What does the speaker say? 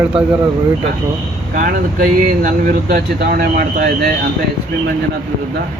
ಹೇಳ್ತಾ ಇದ್ದಾರೆ ರೋಹಿತ್ ಡಾಕ್ಟ್ರು. ಕಾಣದ ಕೈ ನನ್ನ ವಿರುದ್ಧ ಚಿತಾವಣೆ ಮಾಡ್ತಾ ಇದೆ ಅಂತ SP Manjunath ವಿರುದ್ಧ.